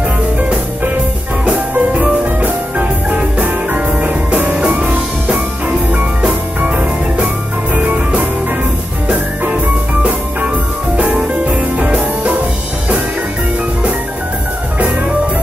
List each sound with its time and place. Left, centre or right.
1.4 s music: right
7.7 s music: right
11.1 s music: right